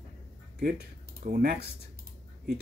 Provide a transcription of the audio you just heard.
Good. Go next. Hit.